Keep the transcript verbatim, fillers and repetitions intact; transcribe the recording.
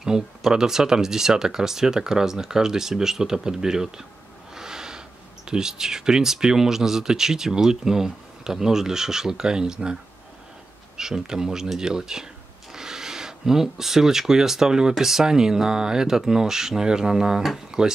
Ну, продавца там с десяток расцветок разных, каждый себе что-то подберет. То есть, в принципе, ее можно заточить и будет, ну, там нож для шашлыка, я не знаю, что им там можно делать. Ну, ссылочку я оставлю в описании на этот нож, наверное, на классический.